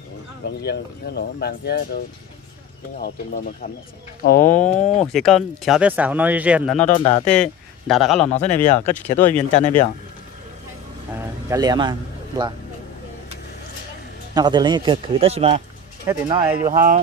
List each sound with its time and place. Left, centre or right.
0.6 s speech: left
3.0 s speech: left
4.5 s speech: centre
7.0 s speech: centre
7.2 s speech: centre
8.3 s speech: left
8.9 s speech: centre
11.4 s a man's voice: centre
14.3 s a man's voice: centre
16.4 s speech: centre